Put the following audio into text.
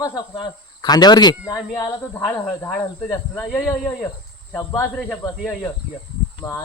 खांद्यावर घे. नाही, मी आला तर झाड हलतं जास्त ना. ये ये ये ये, शब्बास रे शब्बास, ये ये ये.